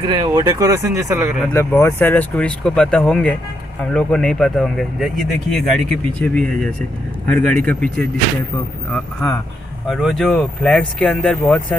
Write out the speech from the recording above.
वो डेकोरेशन जैसा लग रहा है। मतलब बहुत सारे टूरिस्ट को पता होंगे, हम लोग को नहीं पता होंगे। ये देखिए गाड़ी के पीछे भी है, जैसे हर गाड़ी के पीछे this type of. हाँ, और वो जो फ्लैग्स के अंदर बहुत सारे।